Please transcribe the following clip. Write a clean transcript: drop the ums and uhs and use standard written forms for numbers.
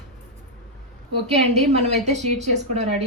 Okay అండి, మనమైతే sheet చేసుకోవడం రెడీ.